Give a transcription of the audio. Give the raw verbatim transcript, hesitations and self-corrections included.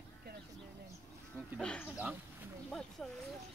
Chiar așa de lent. Nu închidem ochii, da?